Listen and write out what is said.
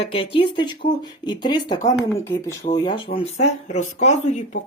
Таке тістечко і 3 стакани муки пішло. Я ж вам все розказую і показую.